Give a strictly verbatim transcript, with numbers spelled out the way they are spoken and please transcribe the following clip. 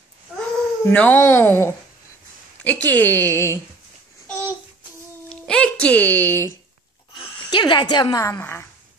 No. Icky. Icky. Give that to Mama.